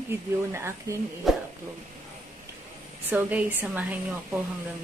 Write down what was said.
Video na aking i-upload. So guys, samahan niyo ako hanggang